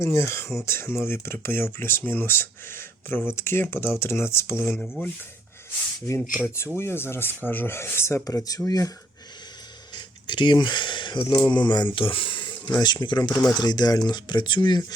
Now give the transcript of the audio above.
От нові припаяв плюс-мінус проводки, подав 13,5 вольт. Він працює, зараз скажу, все працює, крім одного моменту. Значить, мікроамперметр ідеально працює.